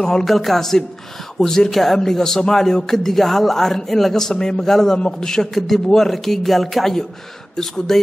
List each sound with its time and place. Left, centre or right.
0.0 s a man's voice: centre
0.3 s a man's voice: centre